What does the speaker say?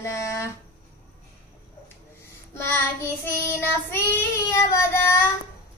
ماكثين فيه أبدا.